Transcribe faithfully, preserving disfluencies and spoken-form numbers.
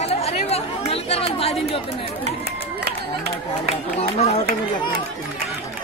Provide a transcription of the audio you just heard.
అరే మళ్ళీ తర్వాత బాధ్యం చూస్తున్నారు. అమ్మాయి కాలు పక్కన అమ్మాయి రావటం కూడా చెప్పండి.